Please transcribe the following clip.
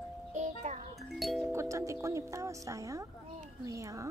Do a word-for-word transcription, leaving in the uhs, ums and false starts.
이다. 꽃잔디 꽃잎 따왔어요? 네. 왜요?